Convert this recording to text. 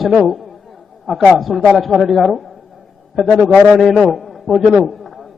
అక్క సునీతా లక్ష్మారెడ్డి గారు, పెద్దలు గౌరవనీయులు పూజ్యులు.